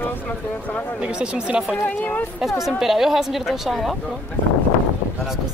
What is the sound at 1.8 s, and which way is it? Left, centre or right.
Speech, left.